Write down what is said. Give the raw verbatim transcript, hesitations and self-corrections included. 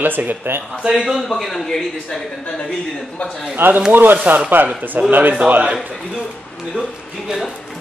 ಎಲ್ಲ ಸಿಗುತ್ತೆ. ಸರ್, ಇದೊಂದು ಬಗ್ಗೆ ನಮ್ಗೆ ಹೇಳಿ, ಎಷ್ಟಾಗುತ್ತೆ ಅಂತ. ನವಿಲ್ದಿದೆ, ತುಂಬಾ ಚೆನ್ನಾಗಿದೆ. ಅದು ಮೂರುವರೆ ಸಾವಿರ ರೂಪಾಯಿ ಆಗುತ್ತೆ ಸರ್ ನವಿಲ್ದು. ಇದು ಇದು ಜಿಂಕೆದು.